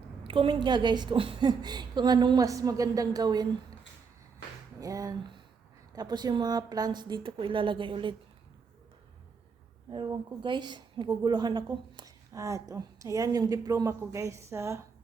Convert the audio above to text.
Comment nga guys kung anong mas magandang gawin. Ayan. Tapos yung mga plants dito ko ilalagay ulit. Ewan ko guys, naguguluhan ako. Ah, ito. Ayan yung diploma ko guys sa